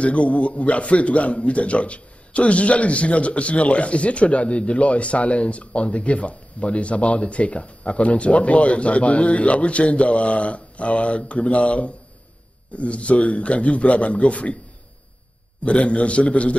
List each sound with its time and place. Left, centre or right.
0.0 s a man's voice: left
15.6 s a man's voice: left